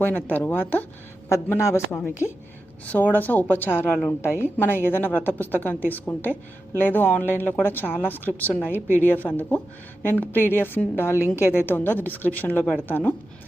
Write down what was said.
అయిపోయిన తరువాత పద్మనాభ స్వామికి షోడశ ఉపచారాలు ఉంటాయి. మనం ఏదైనా వ్రత పుస్తకం తీసుకుంటే, లేదు ఆన్లైన్లో కూడా చాలా స్క్రిప్ట్స్ ఉన్నాయి పీడిఎఫ్. అందుకు నేను పీడిఎఫ్ లింక్ ఏదైతే ఉందో అది డిస్క్రిప్షన్లో పెడతాను.